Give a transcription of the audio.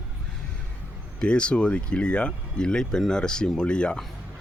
பேசுவது கிளியா இல்லை பெண்ணரசி மொழியா?